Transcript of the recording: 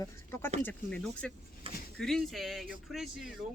똑같은 제품의 녹색 그린색 요 프레질.